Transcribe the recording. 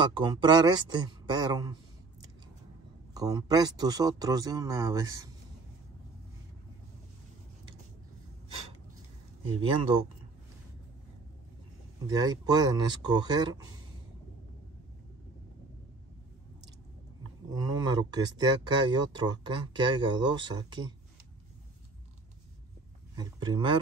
A comprar este, pero compré estos otros de una vez. Y viendo, de ahí pueden escoger un número que esté acá y otro acá, que haya dos aquí. El primero.